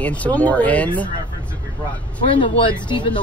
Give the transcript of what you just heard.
Into Morton. We're in the woods, deep in the